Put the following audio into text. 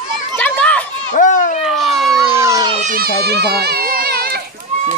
Tin phai, tin phai.